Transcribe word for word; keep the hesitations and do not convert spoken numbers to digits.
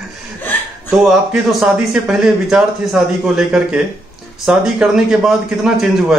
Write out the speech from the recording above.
तो आपके जो शादी से पहले विचार थे शादी को लेकर के, शादी करने के बाद कितना चेंज हुआ?